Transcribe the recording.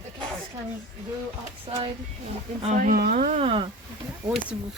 The cats can go outside and inside. Ага. Ось.